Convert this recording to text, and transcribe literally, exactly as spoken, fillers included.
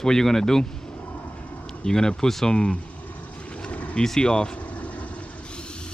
What you're gonna do, you're gonna put some Easy Off.